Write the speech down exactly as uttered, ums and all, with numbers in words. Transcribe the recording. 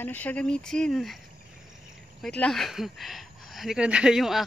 Ano siya gamitin? Wait lang. Hindi ko nadala yung